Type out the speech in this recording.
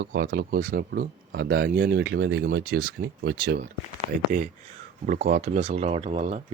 కోతలు కోసినప్పుడు ఆ ధాన్యాన్ని వీటి మీద ఎగుమతి చేసుకుని వచ్చేవారు. అయితే ఇప్పుడు కోత మిషన్లు రావటం వల్ల.